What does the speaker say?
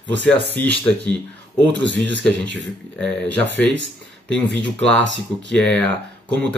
Você assista aqui outros vídeos que a gente já fez. Tem um vídeo clássico que é como